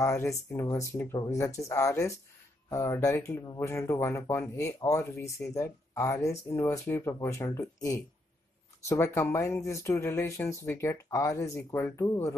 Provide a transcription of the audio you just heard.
R is inversely proportional, that is R is directly proportional to 1 upon A, or we say that R is inversely proportional to A. So by combining these two relations, we get R is equal to